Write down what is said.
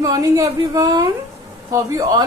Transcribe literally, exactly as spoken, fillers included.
Morning everyone. Hope you all.